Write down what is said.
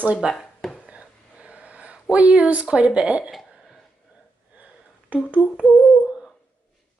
But we'll use quite a bit. Do, do, do.